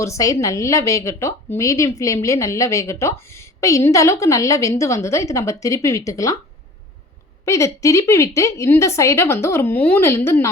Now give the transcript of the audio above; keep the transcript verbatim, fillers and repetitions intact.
ஒரு சைடு நல்லா வேகட்டும். மீடியம் ஃப்ளேம்லேயே நல்லா வேகட்டும். இப்போ இந்த அளவுக்கு நல்லா வெந்து வந்ததோ இதை நம்ம திருப்பி விட்டுக்கலாம். இப்போ இதை திருப்பி விட்டு இந்த சைடை வந்து ஒரு மூணுலேருந்து.